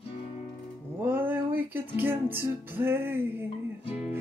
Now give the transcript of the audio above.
What a wicked game to play.